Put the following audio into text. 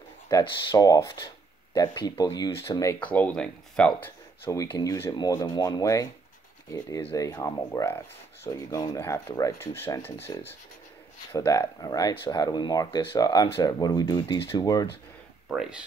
That's soft that people use to make clothing, felt. So we can use it more than one way. It is a homograph. So you're going to have to write two sentences for that. All right, so how do we mark this up? I'm sorry, what do we do with these two words? Brace.